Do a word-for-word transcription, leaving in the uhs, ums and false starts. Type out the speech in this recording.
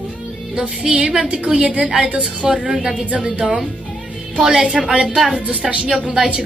No film mam tylko jeden, ale to jest horror Nawiedzony Dom. Polecam, ale bardzo strasznie, nie oglądajcie.